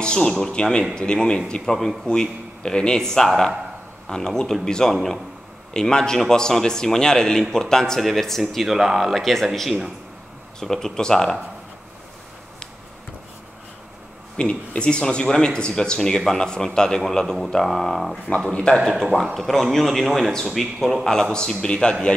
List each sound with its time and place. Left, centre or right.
0.0 s a man's voice: centre
4.9 s speech: centre
5.7 s a man's voice: centre
14.3 s a man's voice: left; by 18.2 s centre
18.5 s a man's voice: centre
19.3 s a man's voice: centre